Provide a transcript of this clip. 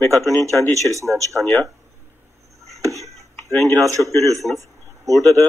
Mekatroniğin kendi içerisinden çıkan yağ. Rengini az çok görüyorsunuz. Burada da